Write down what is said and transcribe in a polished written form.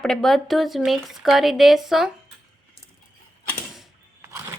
આપણે બધું જ મિક્સ કરી દઈશું.